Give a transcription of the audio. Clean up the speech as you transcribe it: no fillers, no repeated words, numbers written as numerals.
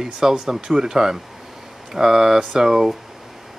He sells them two at a time. So.